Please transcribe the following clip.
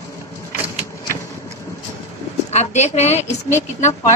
आप देख रहे हैं इसमें कितना।